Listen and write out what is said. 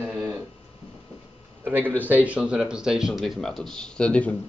Regularizations and representations of different methods. So different.